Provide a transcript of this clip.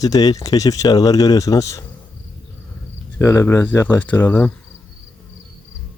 Değil, keşifçi arılar görüyorsunuz. Şöyle biraz yaklaştıralım.